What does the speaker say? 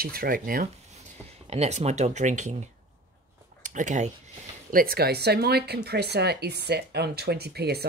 Throat now. And that's my dog drinking. Okay, let's go. So my compressor is set on 20 PSI.